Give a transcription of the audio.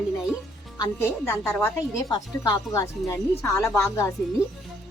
అంతే. దాని తర్వాత ఇదే ఫస్ట్ కాపు కాసిందండి, చాలా బాగా కాసింది.